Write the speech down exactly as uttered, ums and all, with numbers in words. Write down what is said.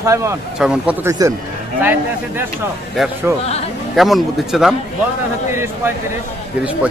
ছয় মন। ছয় মন। কত চাইছেন? চাইতেছে দেড়শো। দেড়শো। কেমন দিচ্ছে দাম? বলতেছে তিরিশ পঁয়ত্রিশ। তিরিশ।